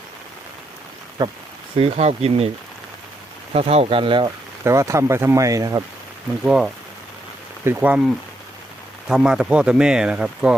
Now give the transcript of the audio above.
กับซื้อข้าวกินนี่ เท่าๆกันแล้ว แต่ว่าทำไปทำไมนะครับ มันก็ เป็นความ ทำมาแต่พ่อแต่แม่นะครับ ก็